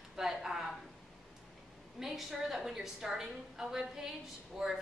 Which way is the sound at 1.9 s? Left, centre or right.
Centre.